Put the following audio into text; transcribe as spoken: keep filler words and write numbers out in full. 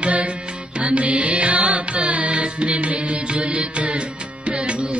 हमें आपस में मिलजुल कर प्रभु।